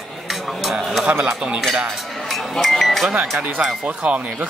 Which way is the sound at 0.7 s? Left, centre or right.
Centre.